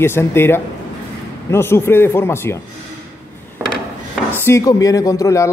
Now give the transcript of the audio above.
Pieza entera no sufre deformación. Sí conviene controlar.